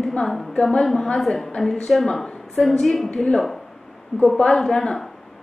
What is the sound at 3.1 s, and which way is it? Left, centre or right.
Speech, centre.